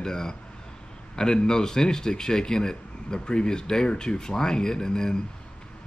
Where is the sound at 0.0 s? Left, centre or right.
Left.